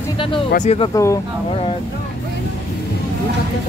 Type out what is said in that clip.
Pasita to. Alright.